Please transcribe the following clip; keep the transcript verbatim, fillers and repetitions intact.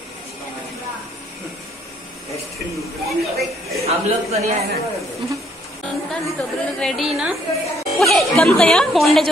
हम लोग तो नहीं आए ना। ᱱᱤᱛᱚᱜ ᱫᱚᱞᱮ ᱨᱮᱰᱤᱭᱮᱱᱟ᱾ ᱦᱮᱡ ᱠᱟᱱ ᱛᱟᱭᱟ ᱚᱸᱰᱮ।